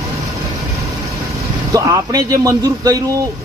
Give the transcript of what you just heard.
તો આપણે જે મંજૂર કર્યું.